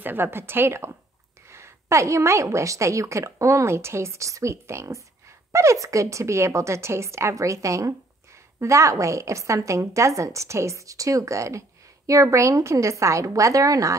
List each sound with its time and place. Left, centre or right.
0.0 s a woman's voice: right